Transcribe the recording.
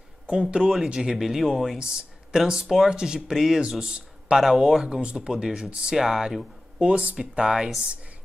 controle de rebeliões, transporte de presos para órgãos do Poder Judiciário, hospitais.